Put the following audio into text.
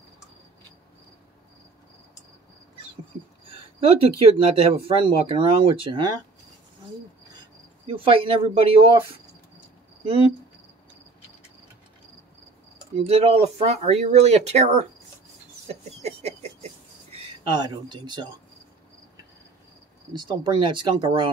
You're too cute not to have a friend walking around with you, huh? You fighting everybody off? Hmm? You did all the front. Are you really a terror? I don't think so. Just don't bring that skunk around.